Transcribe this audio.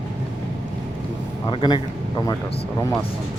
Organic tomatoes ರೋಮಾಸ್ ಅಂತ.